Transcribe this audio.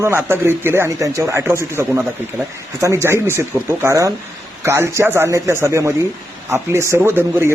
आता गृहीत केलंय आणि त्यांच्यावर ॲट्रॉसिटीचा गुन्हा दाखल केलाय. त्याचा मी जाहीर निषेध करतो, कारण कालच्या जालन्यातल्या सभेमध्ये आपले सर्व धनगर.